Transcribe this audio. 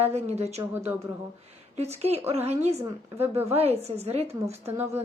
Ні до чого доброго. Людський організм вибивається з ритму, встановленого.